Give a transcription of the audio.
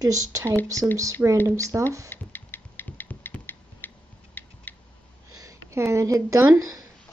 Just type some random stuff. Okay, and then hit done.